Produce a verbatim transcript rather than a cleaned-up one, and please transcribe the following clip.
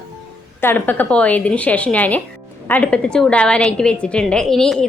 തണുപ്പൊക്കെ പോയതിന് ശേഷം ഞാൻ അടുപ്പത്ത് ചൂടാവാനായിട്ട് വെച്ചിട്ടുണ്ട്. ഇനി.